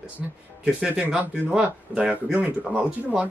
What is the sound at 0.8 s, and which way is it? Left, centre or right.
Speech, centre.